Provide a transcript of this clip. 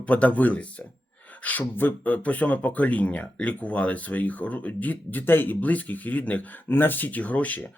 Подавилися, щоб ви по сьоме покоління лікували своїх дітей і близьких, і рідних на всі ті гроші.